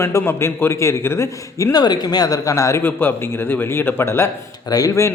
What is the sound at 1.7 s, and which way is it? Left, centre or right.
Speech, left.